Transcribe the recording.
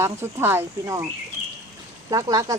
ลังสุดท้ายพี่น้อง หลักๆ ก็